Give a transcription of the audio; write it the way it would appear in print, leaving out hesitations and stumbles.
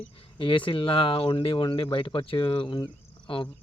ఏసీల్లో ఉండి ఉండి బయటకు వచ్చి.